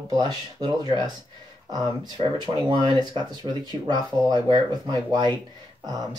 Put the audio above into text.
Blush little dress. It's Forever 21. It's got this really cute ruffle. I wear it with my white.